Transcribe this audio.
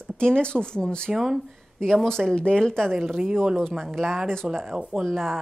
Tiene su función, digamos, el delta del río, los manglares o la